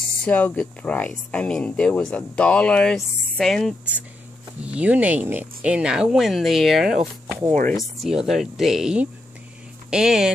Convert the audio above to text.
So good price. I mean, there was a dollar, cent, you name it. And I went there, of course, the other day, and